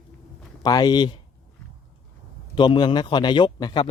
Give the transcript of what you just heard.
ไป ตัวเมืองนครนายกนะครับ